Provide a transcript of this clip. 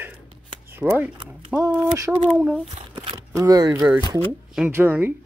That's right, My Sharona. Very, very cool. And Journey.